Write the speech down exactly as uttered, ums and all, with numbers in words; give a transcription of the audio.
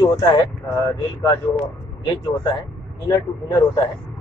जो होता है रेल का जो गेज जो होता है inner to inner होता है।